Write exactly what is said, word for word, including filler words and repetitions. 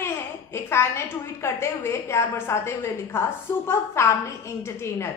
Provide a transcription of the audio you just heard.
हैं। एक फैन ने ट्वीट करते हुए प्यार बरसाते हुए लिखा, super family entertainer.